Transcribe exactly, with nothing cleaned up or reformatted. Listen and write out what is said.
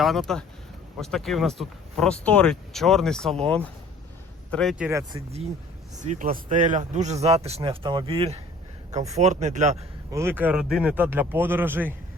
Ось такий у нас тут просторий чорний салон, третій ряд сидінь, світла стеля, дуже затишний автомобіль, комфортний для великої родини та для подорожей.